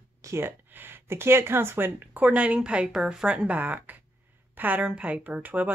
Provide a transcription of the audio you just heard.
kit. The kit comes with coordinating paper, front and back, pattern paper, 12 by